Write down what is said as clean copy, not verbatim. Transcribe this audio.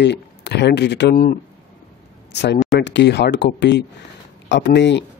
Hand written assignment की hard copy अपनी।